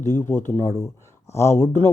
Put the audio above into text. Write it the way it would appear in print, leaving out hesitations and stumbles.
దిగిపోతున్నాడు. ఆ ఒడ్డున.